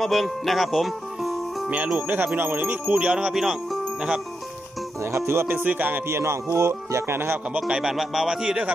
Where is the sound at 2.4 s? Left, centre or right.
Right.